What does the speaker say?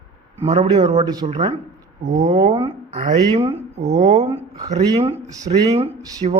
மறுபடியும் ஒரு வாட்டி சொல்கிறேன். ஓம் ஐம் ஓம் ஹ்ரீம் ஸ்ரீம் சிவ.